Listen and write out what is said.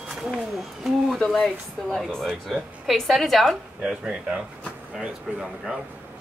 Ooh, ooh, the legs, the legs. Oh, the legs, eh? Okay, set it down. Yeah, just bring it down. All right, let's put it on the ground.